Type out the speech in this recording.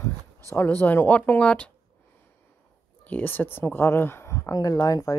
Dass alles seine Ordnung hat. Die ist jetzt nur gerade angeleint, weil